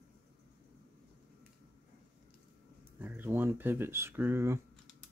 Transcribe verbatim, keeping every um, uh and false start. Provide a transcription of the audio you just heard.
There's one pivot screw.